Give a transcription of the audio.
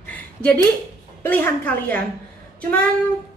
Jadi pilihan kalian. Cuman